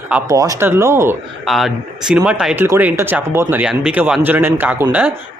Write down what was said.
ఆ పోస్టర్లో ఆ సినిమా టైటిల్ కూడా ఏంటో చెప్పబోతున్నారు. NBK 109 కాకుండా.